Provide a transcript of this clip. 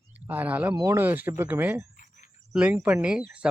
அதனால் 3 ஸ்ட்ரிப்புக்குமே லிங்க் பண்ணி.